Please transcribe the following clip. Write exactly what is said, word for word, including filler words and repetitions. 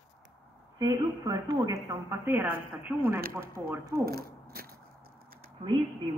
Se upp för tåget som passerar stationen på spår två. Please be.